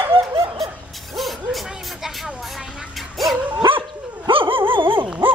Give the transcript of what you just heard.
ไม่มันจะเห่าอะไรนะ